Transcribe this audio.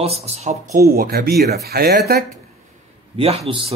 أصحاب قوة كبيرة في حياتك بيحدث.